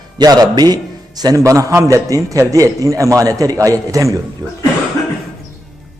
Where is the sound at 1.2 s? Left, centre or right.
Right.